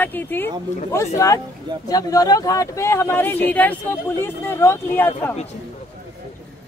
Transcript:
की थी। उस वक्त जब नोरो घाट पे हमारे लीडर्स को पुलिस ने रोक लिया था।